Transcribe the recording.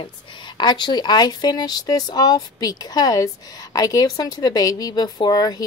Actually, I finished this off because I gave some to the baby before he